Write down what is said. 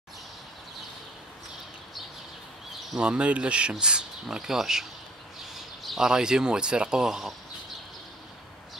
ما الا الشمس ما كاش، راهي تموت سرقوها.